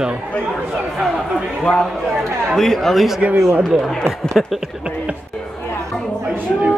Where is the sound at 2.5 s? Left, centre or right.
Centre.